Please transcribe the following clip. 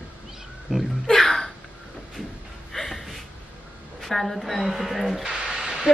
Muy bien. Otra vez, otra vez.